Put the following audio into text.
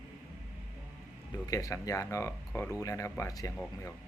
ดูแค่สัญญาณก็รู้แล้วนะครับว่าเสียงออกไม่ออก